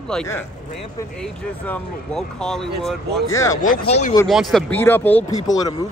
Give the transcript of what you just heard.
Like rampant ageism, woke Hollywood wants to Yeah, woke Hollywood wants to beat up old people at a movie.